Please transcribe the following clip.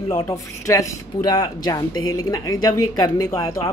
Lot of stress पूरा जानते हैं, लेकिन जब ये करने को आया तो आप।